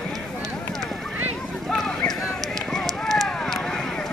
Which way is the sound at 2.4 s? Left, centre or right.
Centre.